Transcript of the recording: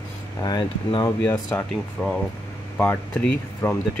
And now we are starting from part 3 from the